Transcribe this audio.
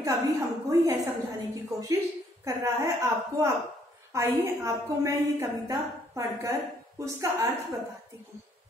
कवि हमको यह समझाने की कोशिश कर रहा है। आइए आपको मैं ये कविता पढ़कर उसका अर्थ बताती हूँ।